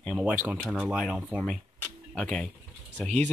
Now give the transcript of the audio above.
And my wife's going to turn her light on for me. Okay, so he's